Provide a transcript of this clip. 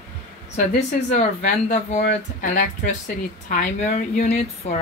So this is our VendaVolt electricity timer unit for